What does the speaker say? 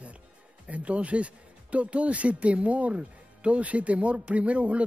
Entonces, todo ese temor, primero vos lo